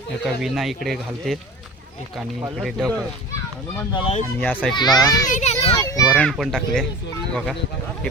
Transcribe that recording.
एका विना इकडे घालते एक आणि इकडे डब आहे आणि या साईडला वरण पण टाकले बघा. हे.